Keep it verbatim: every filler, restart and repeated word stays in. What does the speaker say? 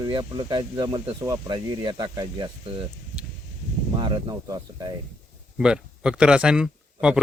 आपलं काय जमल तसं वापरायची, युरिया टाकायची जास्त मारत नव्हतो असं काय. बर, फक्त रसायन वापरत.